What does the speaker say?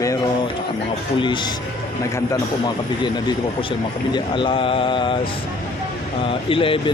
Tsaka mga pulis. Naghanda na po, mga kabigay. Nandito pa po sila, mga kabigay. Alas 11.